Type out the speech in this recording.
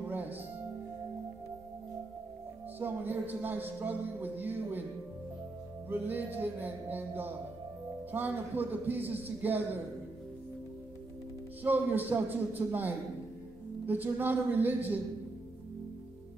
Rest. Someone here tonight struggling with you and religion and trying to put the pieces together. Show yourself to tonight that you're not a religion.